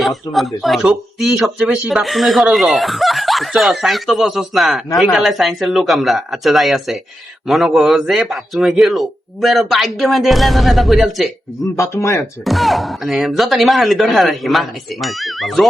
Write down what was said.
বাথরুমে। শক্তি সবচেয়ে বেশি বাথরুমে খরচ হয়, বুঝছো? সায়েন্স তো বসছ না। এই না, না। কালে সায়েন্সের লোক আমরা। আচ্ছা, যাই আছে, মনে করো যে বাথরুমে গেল, বেরো ভাগ্যে মধ্যে লেজা ফেদা করে আলছে। বাথরুম আছে। মানে যতনি মাহানি দরকার আর কি, মা আইছে। মাইছে, ভালো।